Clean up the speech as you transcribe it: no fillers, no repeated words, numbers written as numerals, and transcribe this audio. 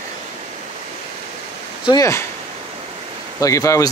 So yeah, like if I was